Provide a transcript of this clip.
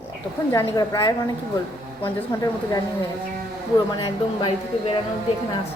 অতক্ষণ জার্নি করে প্রায় মানে কি বলবো 50 ঘন্টার মতো জার্নি হয়ে গেছে পুরো, মানে একদম বাড়ি থেকে বেরানো অব্দি এখানে আসা।